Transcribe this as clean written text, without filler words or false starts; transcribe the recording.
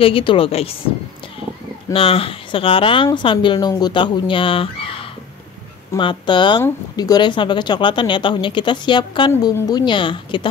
Gitu loh guys. Nah, sekarang sambil nunggu tahunya mateng, digoreng sampai kecoklatan ya tahunya, kita siapkan bumbunya. Kita